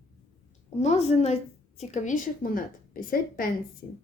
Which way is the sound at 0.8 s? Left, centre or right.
Left.